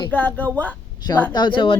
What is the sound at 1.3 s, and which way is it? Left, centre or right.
Speech, left.